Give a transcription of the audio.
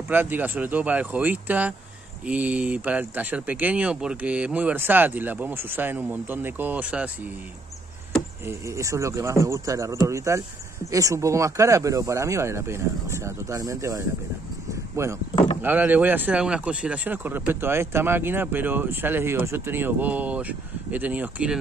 Práctica, sobre todo para el hobbyista y para el taller pequeño, porque es muy versátil, la podemos usar en un montón de cosas y eso es lo que más me gusta de la rotororbital. Es un poco más cara, pero para mí vale la pena, o sea, totalmente vale la pena. Bueno, ahora les voy a hacer algunas consideraciones con respecto a esta máquina, pero ya les digo, yo he tenido Bosch, he tenido Skil.